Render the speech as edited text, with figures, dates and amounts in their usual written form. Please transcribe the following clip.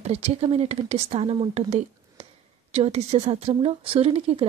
ప్రత్యేకమైనటువంటి స్థానం ఉంటుంది. జ్యోతిష్య శాస్త్రంలో సూర్యునికి